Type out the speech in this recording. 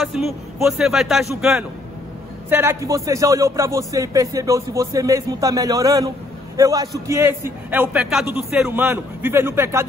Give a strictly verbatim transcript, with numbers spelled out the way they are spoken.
Você vai estar julgando. Será que você já olhou pra você e percebeu se você mesmo tá melhorando? Eu acho que esse é o pecado do ser humano, viver no pecado.